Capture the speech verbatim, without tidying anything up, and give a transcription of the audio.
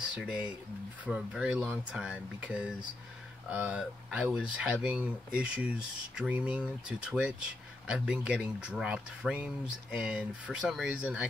Yesterday for a very long time because uh, I was having issues streaming to Twitch. I've been getting dropped frames, and for some reason I